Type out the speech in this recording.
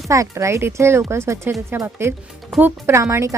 Fact, right? इथले लोक स्वच्छतेच्या बाबतीत खूप प्रामाणिक.